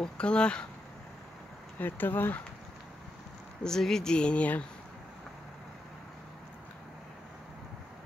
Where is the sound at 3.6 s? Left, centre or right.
Centre.